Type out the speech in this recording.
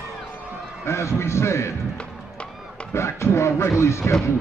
As we said, back to our regularly scheduled.